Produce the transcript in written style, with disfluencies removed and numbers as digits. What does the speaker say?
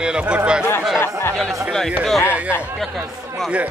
You know, good vibes. Yeah.